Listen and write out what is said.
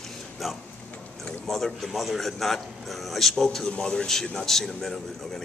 No. The mother had not, I spoke to the mother and she had not seen a minute of any.